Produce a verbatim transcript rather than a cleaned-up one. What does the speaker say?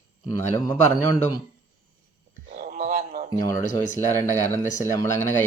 എന്നാലും ഉമ്മ പറഞ്ഞോണ്ടും. ഉമ്മ പറഞ്ഞോണ്ട്. ഞങ്ങളോട് ചോദിച്ചില്ല അറിയണ്ട. കാരണം എന്താ വെച്ചാൽ നമ്മളങ്ങനെ.